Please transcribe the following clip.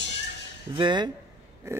Ve